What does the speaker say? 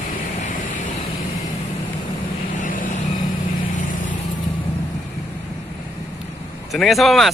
Jenenge sapa, Mas?